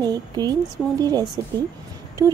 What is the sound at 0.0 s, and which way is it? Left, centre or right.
Speech, centre.